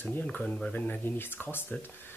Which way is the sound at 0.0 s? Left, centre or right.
Left.